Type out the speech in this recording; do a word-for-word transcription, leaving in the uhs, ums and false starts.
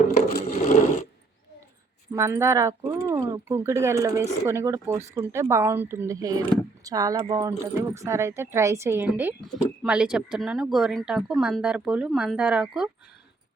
పోతుంది జుట్టు. మందారాకు కుంకుడుగాయల్లో వేసుకొని కూడా పోసుకుంటే బాగుంటుంది హెయిర్, చాలా బాగుంటుంది. ఒకసారి అయితే ట్రై చేయండి. మళ్ళీ చెప్తున్నాను, గోరింటాకు, మందార పూలు, మందారాకు.